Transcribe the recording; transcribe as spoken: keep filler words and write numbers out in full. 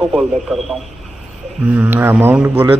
Call back करता हूँ। Amount बोले।